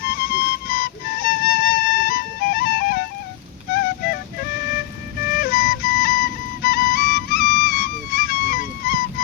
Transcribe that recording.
(no speech)